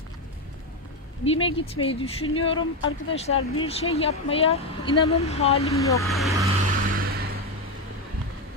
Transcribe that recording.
BİM'e gitmeyi düşünüyorum. Arkadaşlar, bir şey yapmaya inanın halim yok.